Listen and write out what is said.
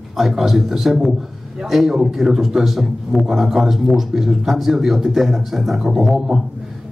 Aikaa sitten. Sebu ei ollut kirjoitustöissä mukana kahdessa muussa biisissä, mutta hän silti otti tehdäkseen tämän koko homma.